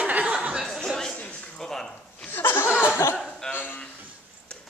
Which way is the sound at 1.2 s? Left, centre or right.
Left.